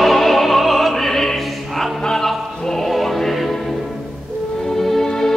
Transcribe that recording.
Satana fuori.